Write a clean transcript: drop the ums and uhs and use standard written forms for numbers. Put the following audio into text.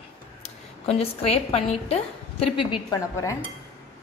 கொஞ்சம் ஸ்க்ரேப் பண்ணிவிட்டு திருப்பி பீட் பண்ண போகிறேன்.